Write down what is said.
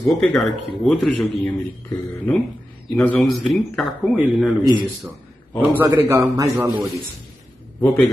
Vou pegar aqui outro joguinho americano e nós vamos brincar com ele, né, Luiz? Isso. Ó, vamos agregar mais valores. Vou pegar.